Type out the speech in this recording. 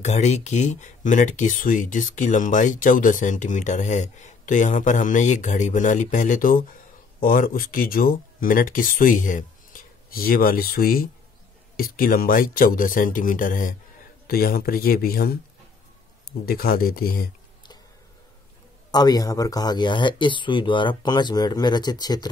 घड़ी की मिनट की सुई जिसकी लंबाई 14 सेंटीमीटर है। तो यहाँ पर हमने ये घड़ी बना ली पहले तो, और उसकी जो मिनट की सुई है ये वाली सुई, इसकी लंबाई 14 सेंटीमीटर है। तो यहाँ पर ये भी हम दिखा देते हैं। अब यहाँ पर कहा गया है इस सुई द्वारा 5 मिनट में रचित क्षेत्र।